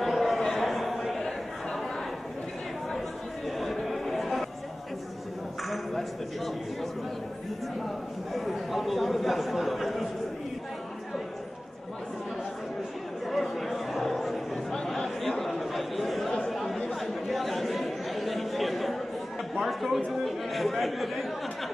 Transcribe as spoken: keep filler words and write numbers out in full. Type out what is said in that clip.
Barcodes in it uh, back in the day?